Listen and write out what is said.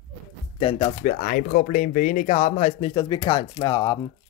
Denn dass wir ein Problem weniger haben, heißt nicht, dass wir keins mehr haben.